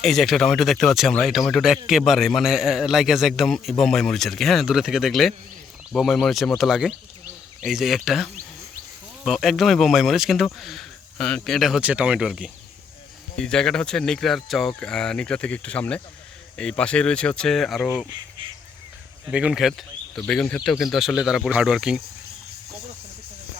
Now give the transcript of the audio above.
এই যে একটা টমেটো দেখতে পাচ্ছি আমরা, এই টমেটোটা একেবারে মানে লাইক অ্যাজ একদম বোম্বাই মরিচ আর কি। হ্যাঁ, দূরে থেকে দেখলে বোম্বাই মরিচের মতো লাগে। এই যে একটা একদমই বোম্বাই মরিচ, কিন্তু এটা হচ্ছে টমেটো আর কি। এই জায়গাটা হচ্ছে নিকরার চক, নিকরা থেকে একটু সামনে। এই পাশেই রয়েছে হচ্ছে আরও বেগুন ক্ষেত। তো বেগুন ক্ষেতটাও কিন্তু আসলে তারা পুরো হার্ডওয়ার্কিং।